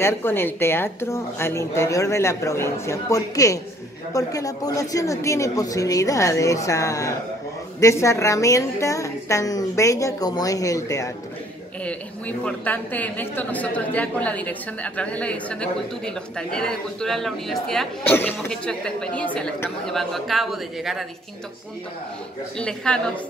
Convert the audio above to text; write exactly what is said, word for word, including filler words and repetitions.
Con el teatro al interior de la provincia. ¿Por qué? Porque la población no tiene posibilidad de esa, de esa herramienta tan bella como es el teatro. Eh, es muy importante en esto. Nosotros ya con la dirección, a través de la Dirección de Cultura y los talleres de cultura en la universidad, hemos hecho esta experiencia, la estamos llevando a cabo, de llegar a distintos puntos lejanos.